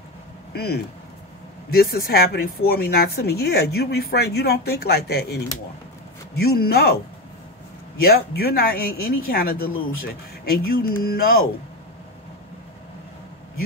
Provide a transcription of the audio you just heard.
This is happening for me, not to me. Yeah, you refrain. You don't think like that anymore. You know. Yep, you're not in any kind of delusion. And you know. You